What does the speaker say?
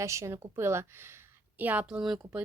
Я ще не купила. Я планую купити.